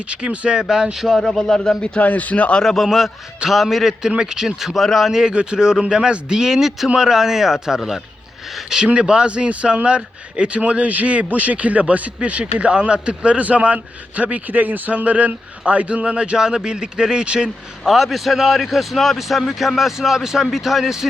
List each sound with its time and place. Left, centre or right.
0.1 s speech: right
0.6 s a man's voice: centre
1.0 s speech: centre
2.0 s speech: left
2.6 s a man's voice: centre
4.2 s a man's voice: centre
4.7 s a man's voice: centre
5.3 s a man's voice: right
8.9 s speech: right
17.8 s a man's voice: centre